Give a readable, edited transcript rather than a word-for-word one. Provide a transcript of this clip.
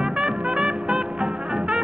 (no speech)